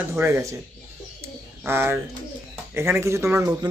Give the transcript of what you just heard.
ধরে গেছে। আর এখানে কিছু তোমরা নতুন।